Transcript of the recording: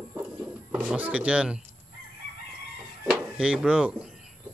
Lumabas ka dyan. Hey bro.